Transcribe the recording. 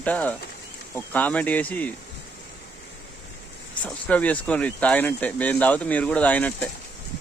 ఒక కామెంట్ చేసి సబ్స్క్రైబ్ చేసుకోండి. తాగినట్టే మేము తాగితే మీరు కూడా తాగినట్టే.